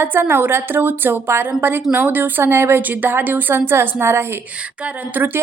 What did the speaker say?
नवरात्र उत्सव पारंपरिक 9 दिवसांऐवजी 10 दिवसांचा असणार आहे, कारण तृतीया.